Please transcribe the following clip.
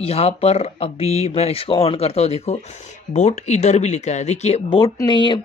यहाँ पर अभी मैं इसको ऑन करता हूँ, देखो बोट इधर भी लिखा है। देखिए बोट नहीं है।